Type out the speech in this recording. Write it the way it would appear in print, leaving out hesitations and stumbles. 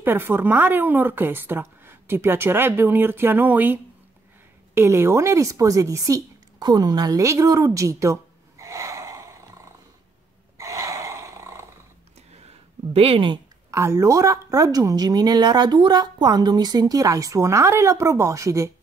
Per formare un'orchestra. Ti piacerebbe unirti a noi? E Leone rispose di sì, con un allegro ruggito. Bene, allora raggiungimi nella radura quando mi sentirai suonare la proboscide.